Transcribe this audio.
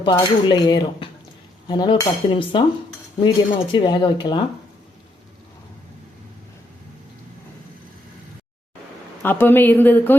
பாகு உள்ளே ஏறும். அதனால் ஒரு 10 நிமிஷம் மீடியமாக வச்சு வேக வைக்கலாம். அப்போவுமே இருந்ததுக்கும்.